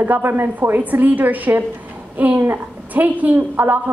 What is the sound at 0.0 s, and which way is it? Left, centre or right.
A woman's voice, right.